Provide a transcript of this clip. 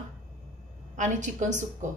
आणि चिकन सुक्कं.